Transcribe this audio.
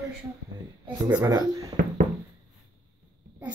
Right. So get a minute.